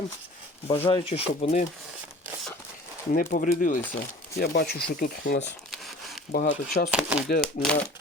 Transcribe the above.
Бажаючи, щоб вони не повредилися. Я бачу, що тут у нас багато часу уйде на.